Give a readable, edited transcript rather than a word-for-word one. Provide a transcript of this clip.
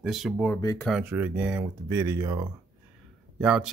This your boy Big Country again with the video. Y'all.